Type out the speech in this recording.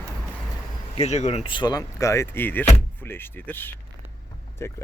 Gece görüntüsü falan gayet iyidir. Full HD'dir. Tekrar.